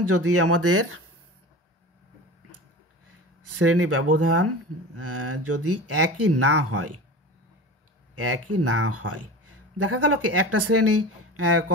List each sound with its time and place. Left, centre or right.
0.0 s speech: right
3.5 s speech: right
8.1 s speech: right